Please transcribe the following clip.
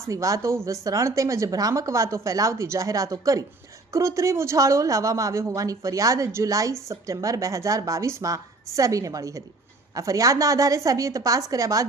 વાતો, વિસ્તરણ તેમજ ભ્રામક વાતો ફેલાવતી જાહેરાતો કરી કૃત્રિમ ઉછાળો લાવવામાં આવ્યો હોવાની ફરિયાદ જુલાઈ સપ્ટેમ્બર 2022માં સેબીને મળી હતી. આ ફરિયાદના આધારે સેબીએ તપાસ કર્યા બાદ.